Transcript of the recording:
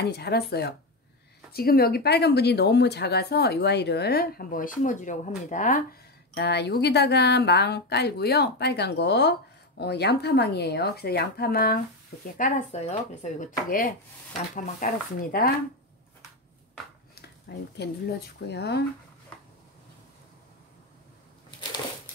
자랐어요. 지금 여기 빨간 분이 너무 작아서 이 아이를 한번 심어주려고 합니다. 자, 여기다가 망 깔고요. 빨간 거 양파망이에요. 그래서 양파망 이렇게 깔았어요. 그래서 이거 두 개 양파망 깔았습니다. 이렇게 눌러주고요.